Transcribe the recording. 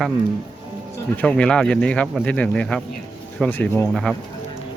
ท่าน มีโชคมีลาภเย็นนี้ครับ วันที่1นี้ครับ ช่วง4 โมงนะครับ